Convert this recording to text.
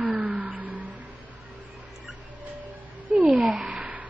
Yeah.